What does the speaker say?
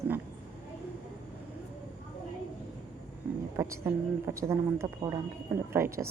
పచ్చిదనం అంతా పోవడానికి కొంచెం ఫ్రై చేసుకోవాలి.